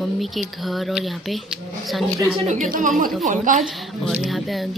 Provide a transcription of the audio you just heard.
Mummy के घर और यहाँ पे सनग्लास लग गया था भाई का फोन। और यहाँ पे।